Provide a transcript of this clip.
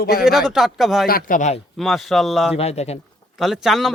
এটা তো টাটকা ভাই। টাটকা ভাই। মাশাআল্লাহ। জি ভাই দেখেন। তাহলে 4 নম্বর।